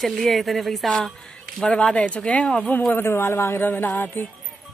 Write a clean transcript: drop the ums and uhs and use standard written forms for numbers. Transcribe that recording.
चलिए इतने पैसा बर्बाद हो चुके हैं और वो मोबाइल मांग रहा हूँ मैं ना आती।